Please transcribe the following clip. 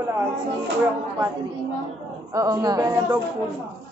Si Kuya ko Patrick. Oo nga. Yung ng dog food.